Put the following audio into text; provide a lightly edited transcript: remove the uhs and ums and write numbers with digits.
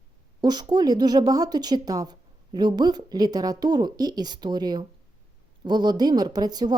У школі дуже багато читав, любив літературу і історію. Володимир працював.